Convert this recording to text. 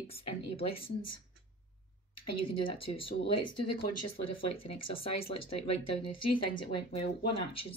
Into blessings. And you can do that too. So let's do the consciously reflecting exercise. Let's write down the three things that went well, one action.